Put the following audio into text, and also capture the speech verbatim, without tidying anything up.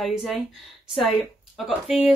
Cozy. So I got these.